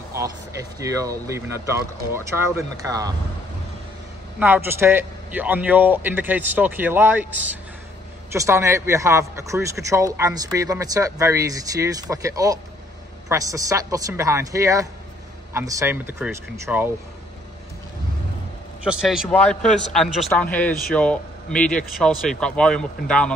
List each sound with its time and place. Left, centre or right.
0.1 s a man's voice: centre
4.4 s a man's voice: centre
18.9 s a man's voice: centre